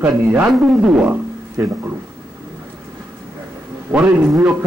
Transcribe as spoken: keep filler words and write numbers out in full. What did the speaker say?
Kani andun dua kena kalu. Warai ni.